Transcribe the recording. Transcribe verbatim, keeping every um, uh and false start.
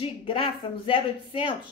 De graça no zero oitocentos.